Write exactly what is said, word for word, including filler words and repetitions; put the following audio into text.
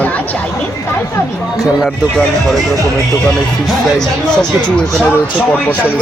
খেলনার দোকান, হরেক রকমের দোকানে ফিশ ফ্রাই সব কিছু এখানে রয়েছে। পরপর সব।